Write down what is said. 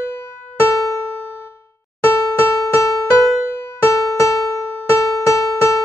(no speech)